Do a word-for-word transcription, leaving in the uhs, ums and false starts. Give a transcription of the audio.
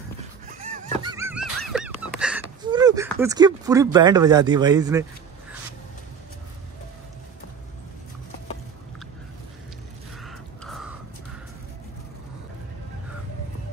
उसकी पूरी बैंड बजा दी भाई इसने।